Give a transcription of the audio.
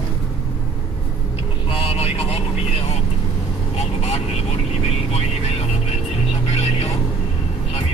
Og så når I kommer op forbi heroppe, om på bakken, eller hvor I lige vælger, der er plads til det, så bytter I lige om. Så vi